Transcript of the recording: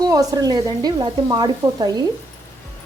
అవసరం లేదండి, లేకపోతే మాడిపోతాయి.